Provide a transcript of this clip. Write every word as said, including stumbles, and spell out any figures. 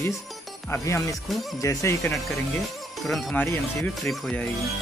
अभी हम इसको जैसे ही कनेक्ट करेंगे तुरंत हमारी M C B trip हो जाएगी।